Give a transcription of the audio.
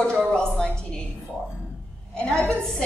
Orwell's 1984. And I've been